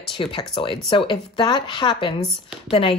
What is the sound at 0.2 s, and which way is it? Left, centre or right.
Speech, left.